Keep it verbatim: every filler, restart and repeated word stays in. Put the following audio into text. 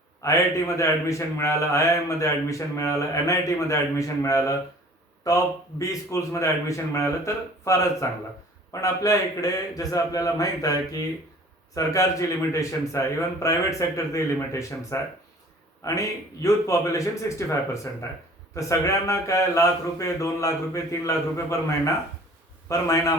I I टीमध्ये admission मिळालं, I I एममध्ये ॲडमिशन मिळालं, एन आय टीमध्ये ॲडमिशन मिळालं, टॉप बी स्कूल्समध्ये ॲडमिशन मिळालं तर फारच चांगलं. पण आपल्या इकडे जसं आपल्याला माहीत आहे की सरकारची लिमिटेशन्स आहे, इवन प्रायव्हेट सेक्टरचे लिमिटेशन्स आहे आणि youth population sixty five percent आहे. तर सगळ्यांना काय लाख रुपये, दोन लाख रुपये, तीन लाख रुपये पर महिना पर महिना.